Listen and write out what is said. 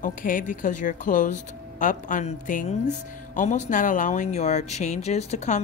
Okay, because you're closed up on things, almost not allowing your changes to come.